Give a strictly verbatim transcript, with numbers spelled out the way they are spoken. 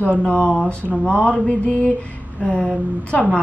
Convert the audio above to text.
Sono, sono morbidi, ehm, insomma.